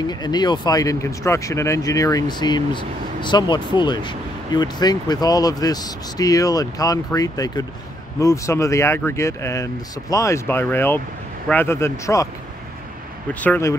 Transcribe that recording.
A neophyte in construction and engineering seems somewhat foolish. You would think with all of this steel and concrete, they could move some of the aggregate and supplies by rail rather than truck, which certainly would